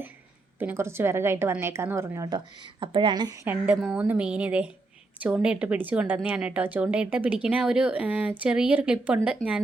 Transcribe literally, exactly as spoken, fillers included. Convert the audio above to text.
പിന്നെ കുറച്ച് വിറകായിട്ട് വന്നേക്കാമെന്ന് പറഞ്ഞു കേട്ടോ. അപ്പോഴാണ് രണ്ട് മൂന്ന് മീൻ ഇതേ ചൂണ്ടയിട്ട് പിടിച്ചു കൊണ്ടുവന്നതാണ് കേട്ടോ. ചൂണ്ടയിട്ട് പിടിക്കുന്ന ഒരു ചെറിയൊരു ക്ലിപ്പുണ്ട് ഞാൻ.